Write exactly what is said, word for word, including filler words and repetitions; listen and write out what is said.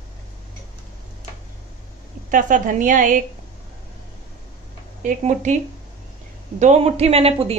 इतना सा धनिया एक एक मुट्ठी, दो मुट्ठी मैंने पुदीना।